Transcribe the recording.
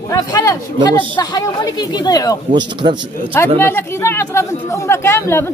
راه بحال الضحايا هما اللي كيضيعوا. واش تقدر هاد الملاك اللي ضاعت راه بنت الأمة كاملة.